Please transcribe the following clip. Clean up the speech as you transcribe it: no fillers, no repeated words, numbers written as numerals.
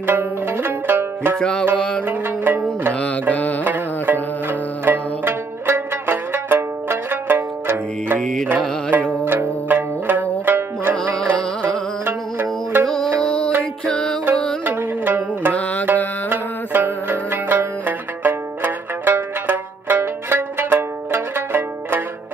のひちゃわの長さ。いらよまのよいちゃわの長さ。